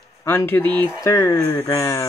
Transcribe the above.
On to the third round.